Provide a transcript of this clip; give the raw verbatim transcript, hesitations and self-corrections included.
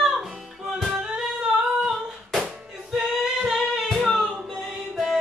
Want nothing at all if it ain't you, baby.